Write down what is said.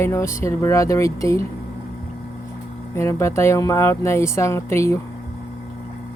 Silverado Red Tail. Meron pa tayong ma-out na isang trio.